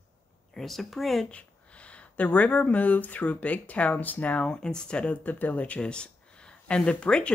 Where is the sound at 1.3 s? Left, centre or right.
Left.